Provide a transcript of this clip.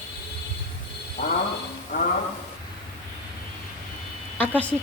আকাশি।